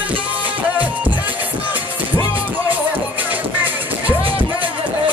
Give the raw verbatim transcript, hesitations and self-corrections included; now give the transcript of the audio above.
Whoa, whoa. Yeah, yeah, yeah.